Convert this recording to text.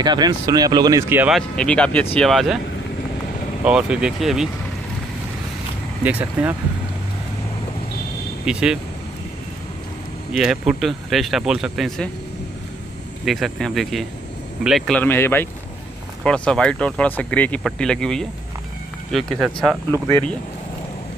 देखा फ्रेंड्स, सुनिए आप लोगों ने इसकी आवाज़, ये भी काफ़ी अच्छी आवाज़ है। और फिर देखिए अभी देख सकते हैं आप पीछे ये है फुट रेस्ट आप बोल सकते हैं इसे, देख सकते हैं आप। देखिए ब्लैक कलर में है ये बाइक, थोड़ा सा वाइट और थोड़ा सा ग्रे की पट्टी लगी हुई है जो कि अच्छा लुक दे रही है।